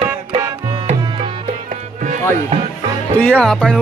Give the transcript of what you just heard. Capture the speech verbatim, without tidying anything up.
आइए, तो ये आता है।